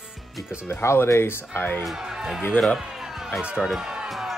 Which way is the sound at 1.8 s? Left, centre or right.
Centre.